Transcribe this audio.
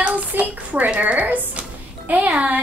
TLC Critters, and